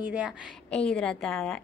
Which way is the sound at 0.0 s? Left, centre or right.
Centre.